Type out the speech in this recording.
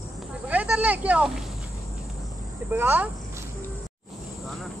सिबगा इधर लेके आओ। सिबगा।